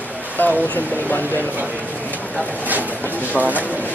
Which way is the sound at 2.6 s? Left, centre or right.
Right.